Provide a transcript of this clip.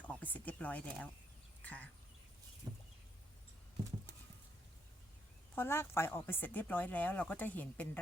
ออกไปเสร็จเรียบร้อยแล้วค่ะ พอรากฝอยออกไปเสร็จเรียบร้อยแล้ว เราก็จะเห็นเป็น